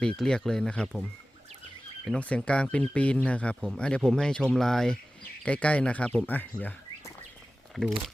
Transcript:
ปีกเรียกเลยนะครับผม เป็นนกเสียงกลางปีนๆนะครับผมอ่ะเดี๋ยวผมให้ชมลายใกล้ๆนะครับผมอ่ะเดี๋ยว ดู